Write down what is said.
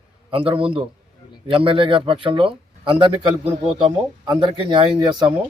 అందరి ముందు ఎమ్మెల్యే గారి పక్షంలో అందరినీ కలుపుకుని పోతాము, అందరికీ న్యాయం చేస్తాము.